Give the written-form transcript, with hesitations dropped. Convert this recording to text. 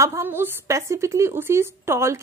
अब हम उस स्पेसिफिकली उसी स्टॉल।